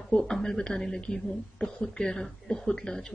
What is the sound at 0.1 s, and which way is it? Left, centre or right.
Speech, centre.